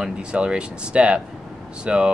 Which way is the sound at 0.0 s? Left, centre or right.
Centre.